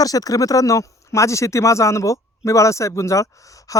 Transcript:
शेतकरी मित्रांनो, माझी शेती माझा अनुभव, मी बाळासाहेब गुंजाळ. हा.